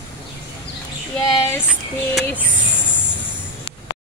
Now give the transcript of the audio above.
Yes, this.